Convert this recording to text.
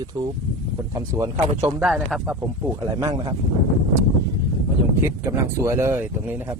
YouTube คนทำสวนเข้าไปชมได้นะครับ ว่าผมปลูกอะไรมั่งนะครับ มะยงชิดกำลังสวยเลยตรงนี้นะครับ